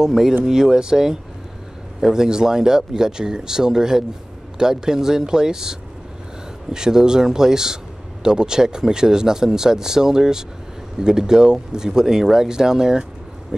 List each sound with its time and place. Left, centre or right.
0.0 s speech: centre